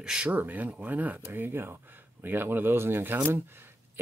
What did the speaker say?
Sure, man. Why not? There you go. We got one of those in the uncommon.